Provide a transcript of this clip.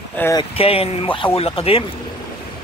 كاين المحول القديم.